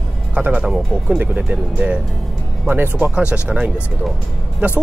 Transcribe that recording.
方々もこう組んでくれてるんで、まあね、そこは感謝しかないんですけど、だそう。